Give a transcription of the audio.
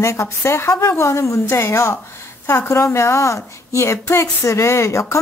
의 값의 합을 구하는 문제예요. 자, 그러면 이 fx를 역함